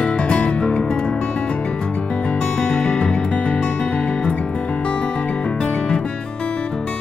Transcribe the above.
(no speech)